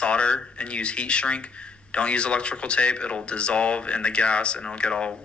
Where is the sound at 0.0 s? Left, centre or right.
Left.